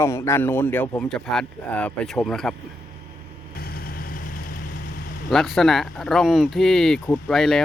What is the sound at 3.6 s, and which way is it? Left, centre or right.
Vehicle, left.